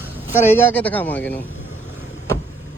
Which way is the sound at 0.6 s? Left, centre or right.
Centre.